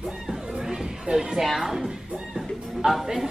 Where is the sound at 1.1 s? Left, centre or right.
Right.